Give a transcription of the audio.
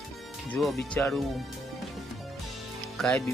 જો બિચારું ગાય.